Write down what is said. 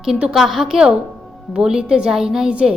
কিন্তু কাহাকেও বলিতে যাই নাই যে।